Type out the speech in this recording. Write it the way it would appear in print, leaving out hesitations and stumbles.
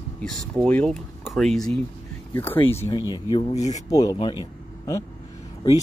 You spoiled, crazy. You're crazy, aren't you? You're spoiled, aren't you? Huh? Are you